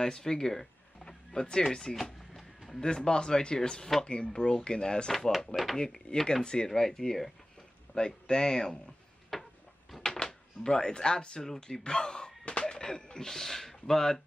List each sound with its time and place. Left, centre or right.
0.0 s speech: centre
2.0 s music: centre
2.8 s speech: centre
9.3 s a sound: centre
10.1 s speech: centre